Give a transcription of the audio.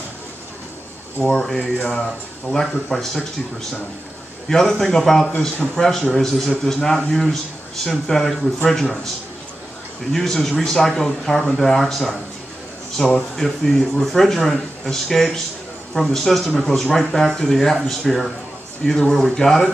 Or a electric by 60%. The other thing about this compressor is it does not use synthetic refrigerants. It uses recycled carbon dioxide. So if the refrigerant escapes from the system, it goes right back to the atmosphere, either where we got it.